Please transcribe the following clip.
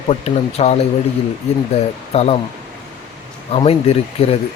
பட்டினம் சாலை வழியில் இந்த தலம் அமைந்திருக்கிறது.